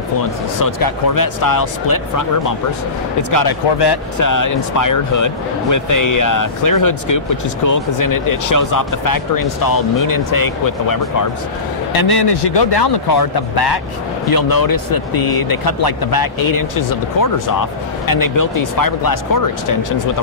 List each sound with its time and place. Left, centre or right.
0.6 s speech: left